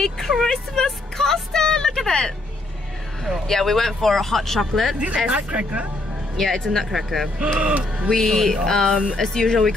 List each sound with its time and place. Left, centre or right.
0.3 s speech: centre
0.8 s music: centre
3.4 s speech: centre
4.9 s speech: right
6.3 s speech: centre
7.6 s speech: right
8.1 s speech: centre